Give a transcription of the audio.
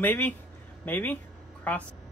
Maybe, cross.